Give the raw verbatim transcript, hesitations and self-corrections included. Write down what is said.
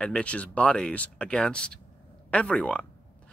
and Mitch's buddies against everyone.